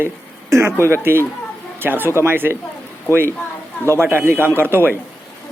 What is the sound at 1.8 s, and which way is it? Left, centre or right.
Speech, right.